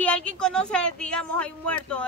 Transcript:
Si alguien conoce, digamos, hay un muerto.